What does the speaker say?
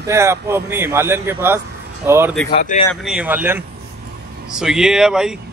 हैं आपको अपनी हिमालयन के पास और दिखाते हैं अपनी हिमालयन। सो ये है भाई।